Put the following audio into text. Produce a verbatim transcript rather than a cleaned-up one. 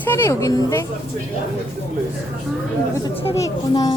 체리 여기 있는데? 아, 여기도 체리 있구나.